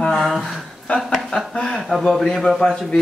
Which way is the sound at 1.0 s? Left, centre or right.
Centre.